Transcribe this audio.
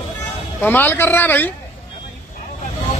कमाल कर रहा है भाई।